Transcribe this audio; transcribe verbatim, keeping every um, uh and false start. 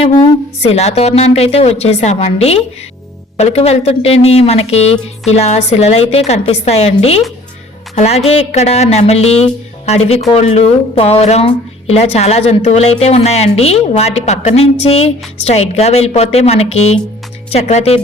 మేము శిలాతోరణానికి అయితే వచ్చేసామండి. లోపలికి వెళ్తుంటేనే మనకి ఇలా శిలలైతే కనిపిస్తాయండి. అలాగే ఇక్కడ నెమలి, అడవి కోళ్ళు, పావురం ఇలా చాలా జంతువులు అయితే ఉన్నాయండి. వాటి పక్క నుంచి స్ట్రైట్గా వెళ్ళిపోతే మనకి చక్రతీర్థ.